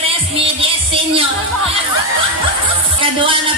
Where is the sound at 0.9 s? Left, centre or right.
Centre.